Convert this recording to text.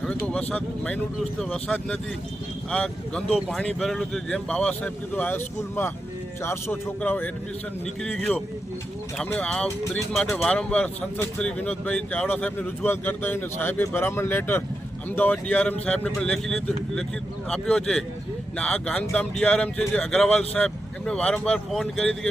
હવે તો વરસાદ મહિનો દિવસ તો વરસાદ નથી, આ ગંદો પાણી ભરેલું છે. જેમ બાબા સાહેબ કીધું, આ સ્કૂલમાં 400 છોકરાઓ એડમિશન નીકળી ગયો. અમે આ બ્રિજ માટે વારંવાર સંસદ શ્રી વિનોદભાઈ ચાવડા સાહેબને રજૂઆત કરતા હોઈને સાહેબે ભલામણ લેટર અમદાવાદ ડીઆરએમ સાહેબને પણ લખી આપ્યો છે ને આ ગાંધીધામ ડીઆરએમ છે જે અગ્રવાલ સાહેબ, એમણે વારંવાર ફોન કરી હતી કે.